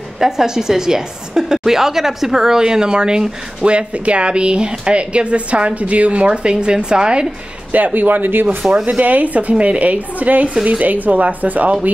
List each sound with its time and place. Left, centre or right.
0.2 s a woman's voice: centre
7.7 s speech: right
8.8 s a woman's voice: right